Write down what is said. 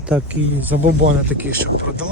Такі забобони такі, що продала.